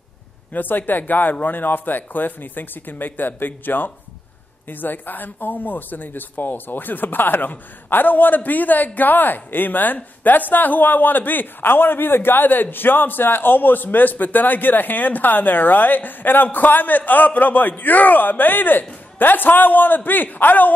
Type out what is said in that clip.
You know, it's like that guy running off that cliff and he thinks he can make that big jump. He's like, I'm almost, and then he just falls all the way to the bottom. I don't want to be that guy. Amen. That's not who I want to be. I want to be the guy that jumps and I almost miss, but then I get a hand on there, right? And I'm climbing up and I'm like, yeah, I made it. That's how I want to be. I don't